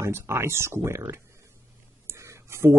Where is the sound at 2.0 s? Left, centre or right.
Right.